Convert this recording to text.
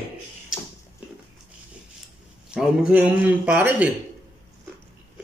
Naubos na yung pares eh.